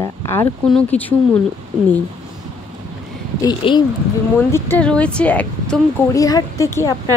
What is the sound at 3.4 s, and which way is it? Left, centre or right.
Speech, centre.